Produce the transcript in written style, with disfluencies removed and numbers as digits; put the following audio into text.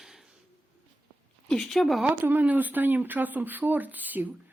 І ще багато в мене останнім часом шортсів.